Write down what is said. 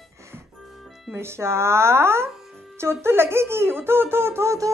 मिशा, चोट तो लगेगी। उठो उठो उठो उठो।